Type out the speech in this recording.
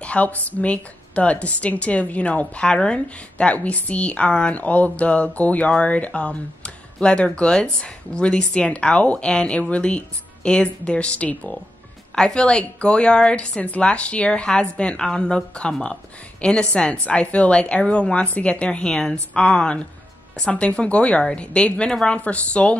Helps make the distinctive, you know, pattern that we see on all of the Goyard leather goods really stand out, and it really is their staple. I feel like Goyard since last year has been on the come up. In a sense, I feel like everyone wants to get their hands on something from Goyard. They've been around for so